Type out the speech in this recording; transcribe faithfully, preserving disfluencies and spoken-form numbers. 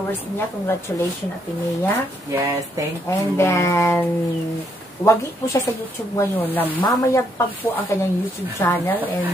Niya. Congratulations, Ate Mia. Yes, thank you. And then, wagi po siya sa YouTube ngayon na mamayagpag po ang kanyang YouTube channel and